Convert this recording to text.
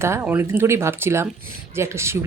অনেকদিন ধরেই ভাবছিলাম যে একটা শিবলিঙ্গ।